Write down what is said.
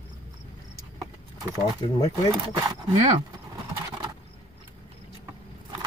Defrost it in the microwave and cook it. Yeah.